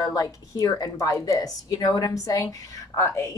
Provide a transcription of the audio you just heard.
like here and buy this. You know what I'm saying?